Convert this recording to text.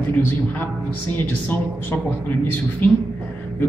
Um videozinho rápido, sem edição, só cortando o início e o fim. Eu